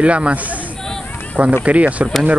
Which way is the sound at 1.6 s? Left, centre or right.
Right.